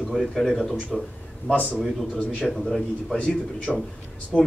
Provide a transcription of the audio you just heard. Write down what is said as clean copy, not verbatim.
Говорит коллега о том, что массово идут размещать на дорогие депозиты, причем вспомнить.